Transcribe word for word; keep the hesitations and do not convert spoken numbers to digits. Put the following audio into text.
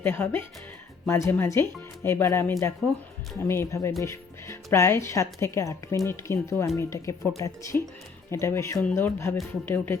হবে মাঝে মাঝে। এবার আমি দেখো, আমি এইভাবে বেশ প্রায় সাত থেকে আট মিনিট কিন্তু আমি এটাকে ফোটাচ্ছি। এটা বেশ সুন্দরভাবে ফুটে উঠেছে।